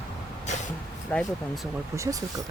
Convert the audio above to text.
라이브 방송을 보셨을 것.